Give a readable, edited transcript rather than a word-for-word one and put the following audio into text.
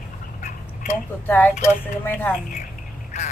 โค้งสุดท้ายกลัวซื้อไม่ทัน